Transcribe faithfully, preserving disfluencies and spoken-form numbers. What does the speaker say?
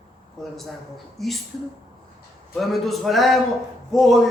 Коли ми знаємо Божу істину, коли ми дозволяємо Богові.